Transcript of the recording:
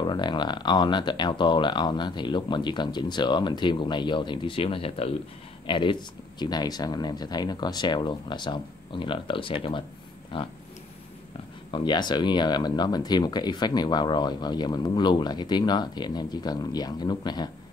Nó đang là on á, auto là on á, thì lúc mình chỉ cần chỉnh sửa, mình thêm cục này vô thì tí xíu nó sẽ tự edit chữ này sang, anh em sẽ thấy nó có save luôn là xong, có nghĩa là tự save cho mình đó. Còn giả sử như là mình nói mình thêm một cái effect này vào rồi và bây giờ mình muốn lưu lại cái tiếng đó thì anh em chỉ cần vặn cái nút này ha.